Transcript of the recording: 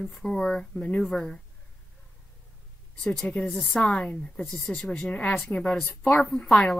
For maneuver. So take it as a sign that the situation you're asking about is far from finalized.